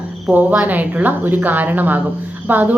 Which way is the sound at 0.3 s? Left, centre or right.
Right.